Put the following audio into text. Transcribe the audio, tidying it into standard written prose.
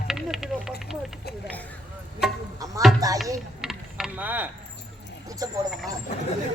அம்மா தாயி. அம்மா. பிச்சை போடுங்கம்மா.